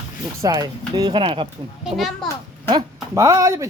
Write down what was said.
ลูกชายดื้อขนาดครับคุณ เป็นน้ำบอก ฮะบ้าจะไป